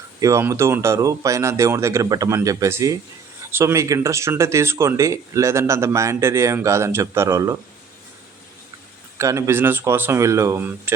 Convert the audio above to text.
ఇవి అమ్ముతూ ఉంటారు పైన దేవుడి దగ్గర పెట్టమని చెప్పేసి. సో మీకు ఇంట్రెస్ట్ ఉంటే తీసుకోండి, లేదంటే అంత మ్యాండేటరీ ఏం కాదని చెప్తారు వాళ్ళు. కానీ బిజినెస్ కోసం వీళ్ళు.